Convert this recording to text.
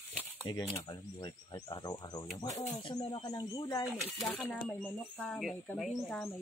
Eh, ganyan ka lang buhay ka kahit araw-araw yan. Oo, so meron ka ng gulay, may isda ka na, may manok ka, may kambing ka, may